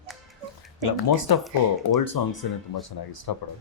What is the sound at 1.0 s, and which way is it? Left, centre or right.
Speech, left.